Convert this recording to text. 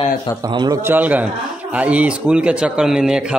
आया था तो हम लोग चल गए। आ ई स्कूल के चक्कर में नहीं खा।